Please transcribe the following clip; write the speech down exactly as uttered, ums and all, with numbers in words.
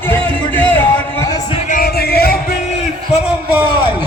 വിട്ടുകൊടുക്കാൻ മനസ്സില്ലാതെ ഏബിൾ പറമ്പായി.